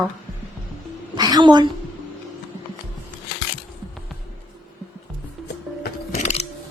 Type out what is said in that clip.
ไปข้างบน